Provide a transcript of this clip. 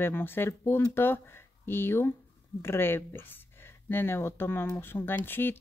Vemos el punto y un revés. De nuevo tomamos un ganchito.